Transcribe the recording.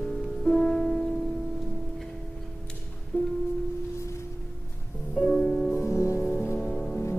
(no speech)